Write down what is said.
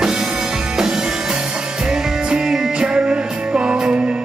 18 karat gold.